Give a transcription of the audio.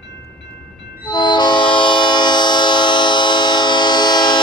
(no speech)